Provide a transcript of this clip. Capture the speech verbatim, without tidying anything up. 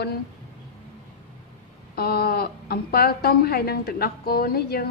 អឺអំពិលទុំហើយនឹងទឹកដោះគោនេះយើង។